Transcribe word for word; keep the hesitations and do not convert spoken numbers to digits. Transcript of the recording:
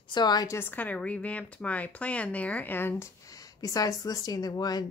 So I just kind of revamped my plan there, and besides listing the one